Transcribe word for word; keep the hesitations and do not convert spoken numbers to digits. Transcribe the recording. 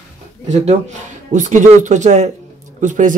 देख सकते हो उसकी जो त्वचा है उस पर।